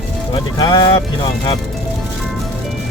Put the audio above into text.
สวัสดีครับพี่น้องครับ